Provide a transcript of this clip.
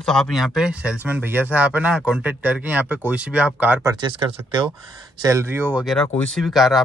तो आप यहाँ पे सेल्समैन भैया से आप है ना कांटेक्ट करके यहाँ पे कोई सी भी आप कार परचेस कर सकते हो, सेलेरियो वगैरह कोई सी भी कार।